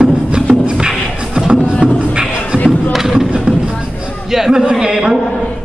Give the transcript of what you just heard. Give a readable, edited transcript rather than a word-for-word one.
Yeah. Mr. Gable.